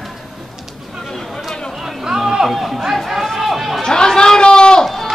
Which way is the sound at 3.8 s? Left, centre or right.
Left.